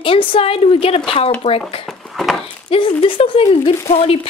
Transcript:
Inside we get a power brick. This looks like a good quality.